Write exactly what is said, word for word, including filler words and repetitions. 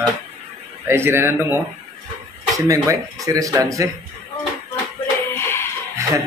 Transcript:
दायो जिरायनानै दङ, एसे मेंबाय, एसे रेस्ट लानोसै।